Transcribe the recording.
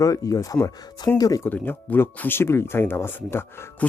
1월, 2월, 3월 3개월이 있거든요. 무려 90일 이상이 남았습니다.